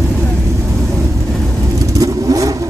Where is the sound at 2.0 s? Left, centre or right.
Right.